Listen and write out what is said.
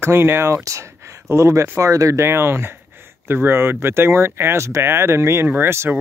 Clean out a little bit farther down the road, but they weren't as bad, and me and Maryssa